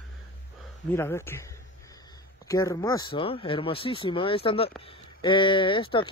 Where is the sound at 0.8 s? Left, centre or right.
Centre.